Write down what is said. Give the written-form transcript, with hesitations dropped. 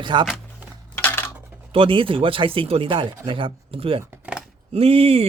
ครับ ตัวนี้ถือว่าใช้ซิงค์ตัวนี้ได้แหละนะครับเพื่อนๆนี่